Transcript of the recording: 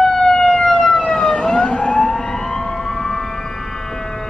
(no speech)